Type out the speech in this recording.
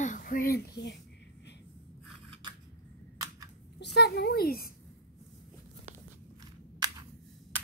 Oh, we're in here. What's that noise?